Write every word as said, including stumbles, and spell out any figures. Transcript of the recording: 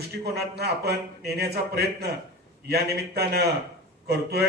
दृष्टिकोनातनं आपण नेण्याचा प्रयत्न या निमित्तानं करतोय.